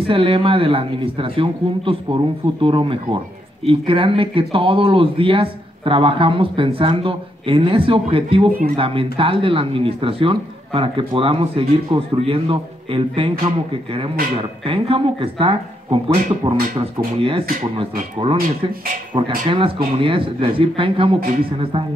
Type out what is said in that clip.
El lema de la administración, Juntos por un futuro mejor. Y créanme que todos los días trabajamos pensando en ese objetivo fundamental de la administración para que podamos seguir construyendo el Pénjamo que queremos ver. Pénjamo que está compuesto por nuestras comunidades y por nuestras colonias, ¿eh? Porque acá en las comunidades, decir Pénjamo, pues dicen, está